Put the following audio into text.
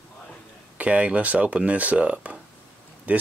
Okay, let's open this up. This